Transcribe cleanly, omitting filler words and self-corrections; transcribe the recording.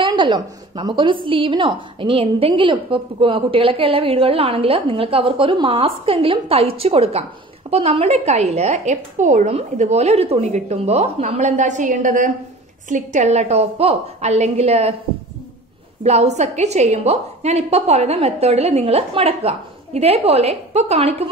വേണ്ടല്ലോ. നമുക്കൊരു സ്ലീവിനോ ഇനി എന്തെങ്കിലും ഇപ്പൊ കുട്ടികളൊക്കെ ഉള്ള വീടുകളിലാണെങ്കിൽ നിങ്ങൾക്ക് അവർക്കൊരു മാസ്ക് എങ്കിലും തയ്ച്ചു കൊടുക്കാം. അപ്പോൾ നമ്മുടെ കയ്യിൽ എപ്പോഴും ഇതുപോലെ ഒരു തുണി കിട്ടുമ്പോൾ നമ്മൾ എന്താ ചെയ്യേണ്ടത്? സ്ലിറ്റുള്ള ടോപ്പോ അല്ലെങ്കിൽ ബ്ലൗസ് ഒക്കെ ചെയ്യുമ്പോൾ ഞാൻ ഇപ്പൊ പറയുന്ന മെത്തേഡിൽ നിങ്ങൾ മടക്കുക. ഇതേപോലെ ഇപ്പൊ കാണിക്കുമ്പോൾ.